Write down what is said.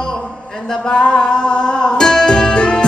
And the bar.